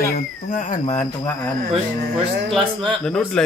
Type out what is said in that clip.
Tungaan man, tungaan. First class na. Nanudlay.